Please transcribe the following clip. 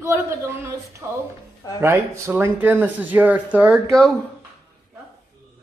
Got a bit on his toe. Right, so Lincoln, this is your third go? Yep.